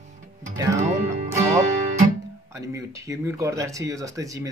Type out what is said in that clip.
Down, up अनि mute. यो mute गर्दाखेरि चाहिँ यो जस्तै जी।